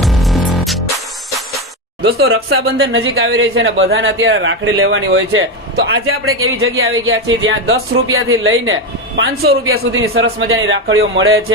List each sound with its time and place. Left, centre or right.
0.0 s music: centre
2.0 s speech: right